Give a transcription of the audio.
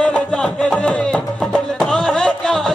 जाके देख मिलता है क्या।